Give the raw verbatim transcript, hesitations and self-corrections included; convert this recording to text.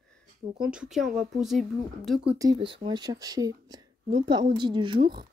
Donc en tout cas, on va poser Blue de côté parce qu'on va chercher nos parodies du jour.